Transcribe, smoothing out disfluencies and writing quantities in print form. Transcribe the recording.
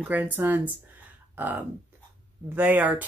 Grandsons, they are